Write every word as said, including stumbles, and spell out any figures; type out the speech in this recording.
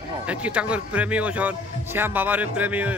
ଏତ୍କି ତାଙ୍କର ପ୍ରେମୀ ଅଛନ୍, ଶ୍ୟାମ ବାବାରେ ପ୍ରେମୀ।